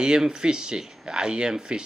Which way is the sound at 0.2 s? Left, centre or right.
Right.